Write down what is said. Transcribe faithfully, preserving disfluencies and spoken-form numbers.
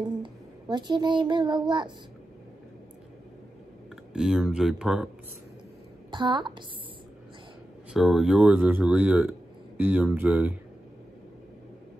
What's your name in Roblox? E M J Pops. Pops? So yours is Leah E M J.